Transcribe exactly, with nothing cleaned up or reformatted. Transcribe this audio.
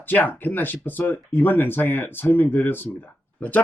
않겠나 싶어서 이번 영상에 설명드렸습니다. 어차피.